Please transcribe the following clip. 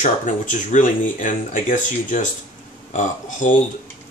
Sharpener, which is really neat, and I guess you just hold